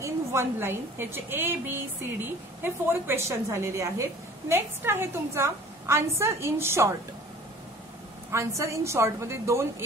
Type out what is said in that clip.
In one line, ह्याचे A, B, C, D hey four question झालेले आहेत. Next आहे तुमचा answer in short. Answer in short मध्ये दोन.